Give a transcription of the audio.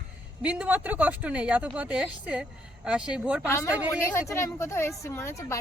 বিন্দুমাত্র কষ্ট নেই, এত পথে এসছে আর সেই ভোর 5টায় বেরিয়ে এসছে। আমি কোথাও এসেছি মনে হচ্ছে।